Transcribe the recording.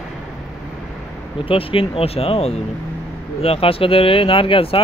Bu Toshkent oshi, ha, hozir bu. Bizlar Qashqadaryo nargasi.